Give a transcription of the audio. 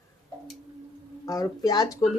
और प्याज को भी।